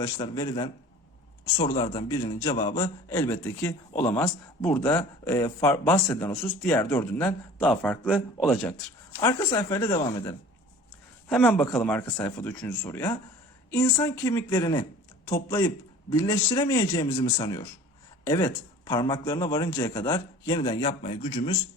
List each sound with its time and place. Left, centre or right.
0.0 s speech: centre
9.2 s speech: centre